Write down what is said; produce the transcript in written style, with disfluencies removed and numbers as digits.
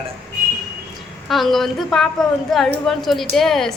அங்கே வந்து பாப்பா வந்து அழுவான்னு சொல்லிட்டு.